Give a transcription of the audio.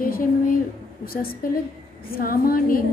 විශේෂයෙන්ම මේ උසස් පෙළ සාමාන්‍ය.